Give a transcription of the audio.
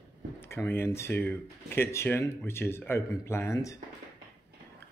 Coming into kitchen, which is open planned.